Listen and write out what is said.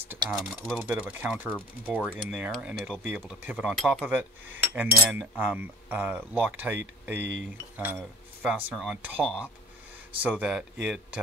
A little bit of a counterbore in there, and it'll be able to pivot on top of it, and then Loctite a fastener on top so that it